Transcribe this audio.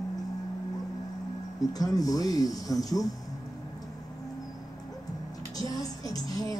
You can breathe, can't you? Just exhale.